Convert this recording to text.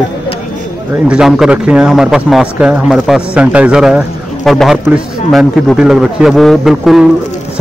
इंतजाम कर रखे हैं। हमारे पास मास्क है, हमारे पास सैनिटाइज़र है और बाहर पुलिस मैन की ड्यूटी लग रखी है। वो बिल्कुल।